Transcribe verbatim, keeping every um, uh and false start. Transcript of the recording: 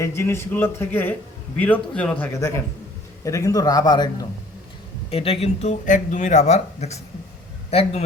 এই জিনিসগুলো থেকে বিরত যেন থাকে। দেখেন, এটা কিন্তু রাবার একদম, এটা কিন্তু একদমই রাবার, দেখছেন, একদম।